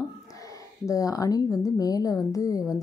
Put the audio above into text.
இந்த அணில் வந்து மேலே வந்து.